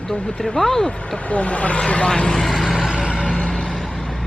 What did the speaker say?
Довготривало в такому харчуванні.